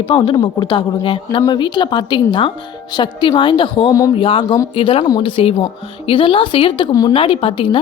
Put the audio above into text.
வந்து நம்ம கொடுத்தாகணுங்க. நம்ம வீட்டில் பார்த்தீங்கன்னா சக்தி வாய்ந்த ஹோமம், யாகம் இதெல்லாம் நம்ம வந்து செய்வோம். இதெல்லாம் செய்யறதுக்கு முன்னாடி பார்த்தீங்கன்னா